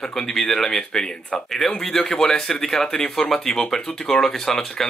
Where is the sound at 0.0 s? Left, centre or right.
Centre.